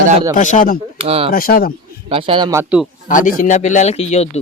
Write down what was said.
ప్రసాదం. ప్రసాదం. ప్రసాదం మత్తు, అది చిన్న పిల్లలకి ఇయ్యొద్దు.